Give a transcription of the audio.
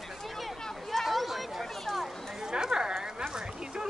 I remember. And he's doing